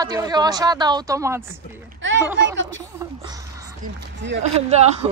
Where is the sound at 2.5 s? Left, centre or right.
Right.